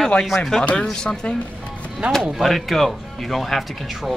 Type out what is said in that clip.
You like my mother or something? No, let it go. You don't have to control.